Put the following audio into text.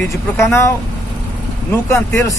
Vídeo pro canal. No canteiro.